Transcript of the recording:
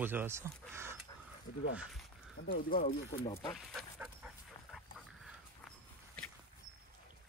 곳에 왔어? 어디가? 한달 어디가? 여기 건다 아빠?